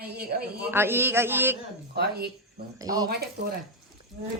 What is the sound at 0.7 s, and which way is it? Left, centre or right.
Speech, centre.